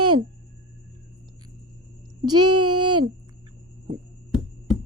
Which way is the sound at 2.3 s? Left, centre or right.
Right.